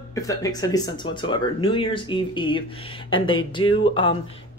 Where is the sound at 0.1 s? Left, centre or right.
Centre.